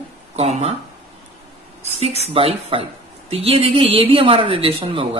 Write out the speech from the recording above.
comma 6/5। तो ये देखिए ये भी हमारा रिलेशन में होगा।